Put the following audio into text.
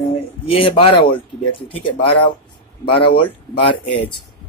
ये है 12 वोल्ट की बैटरी, ठीक है, 12 वोल्ट 12 AH।